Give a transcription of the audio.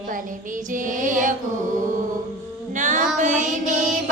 బలిమి చేయకు నాపై నీ.